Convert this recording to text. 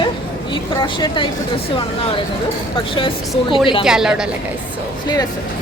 ഈ crochet type dress വേണമെന്നാണ് പറയുന്നത്, പക്ഷേ സ്കൂളിലേക്ക് അലൗഡ് അല്ല guys. So sleeveless.